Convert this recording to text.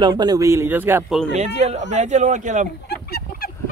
Down on the wheel, you just gotta pull me. Me and Jello want kill him.